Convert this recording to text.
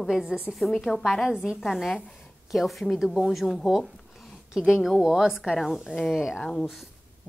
Vezes esse filme, que é o Parasita, né? Que é o filme do Bong Joon-ho, que ganhou o Oscar há uns